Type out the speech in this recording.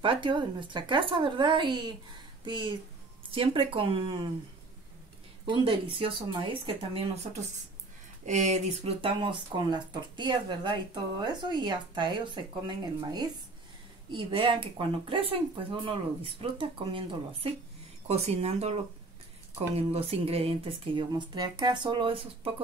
Patio de nuestra casa, ¿verdad? Y siempre con un delicioso maíz que también nosotros disfrutamos con las tortillas, ¿verdad? Y todo eso, y hasta ellos se comen el maíz. Y vean que cuando crecen, pues uno lo disfruta comiéndolo así, cocinándolo con los ingredientes que yo mostré acá, solo esos pocos.